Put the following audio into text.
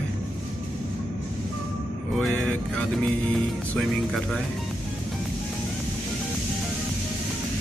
वो एक आदमी स्विमिंग कर रहा है।